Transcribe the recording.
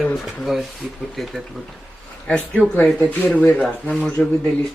Вот пластик вот этот вот. А стекла — это первый раз. Нам уже выдали.